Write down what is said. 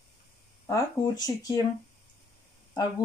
Огурчики.